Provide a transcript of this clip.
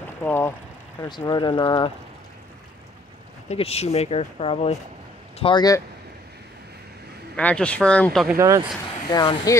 Well, Henderson Road and I think it's Shoemaker, probably. Target, Mattress Firm, Dunkin' Donuts. Down here.